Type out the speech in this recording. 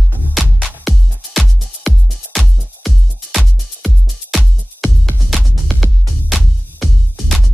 (no speech)